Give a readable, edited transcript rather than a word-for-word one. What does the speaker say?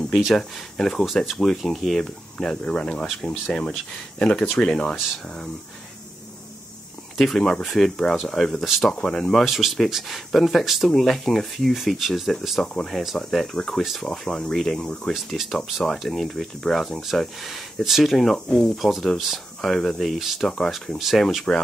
Beta, and of course that's working here now that we're running Ice Cream Sandwich. And look, it's really nice. Definitely my preferred browser over the stock one in most respects, but in fact still lacking a few features that the stock one has, like that request for offline reading, request desktop site, and the inverted browsing. So it's certainly not all positives over the stock Ice Cream Sandwich browser.